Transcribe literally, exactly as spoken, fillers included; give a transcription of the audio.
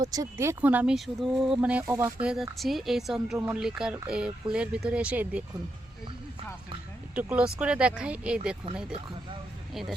হচ্ছে দেখুন, আমি শুধু মানে অবাক হয়ে যাচ্ছি এই চন্দ্রমল্লিকার ফুলের ভিতরে এসে। দেখুন, একটু ক্লোজ করে দেখাই। এই দেখুন, এই দেখুন, এই দেখুন।